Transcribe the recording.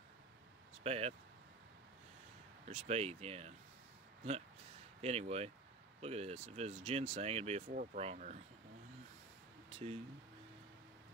Spath. Or spathe, yeah. Anyway, look at this. If it was ginseng, it'd be a four-pronger. 1, 2,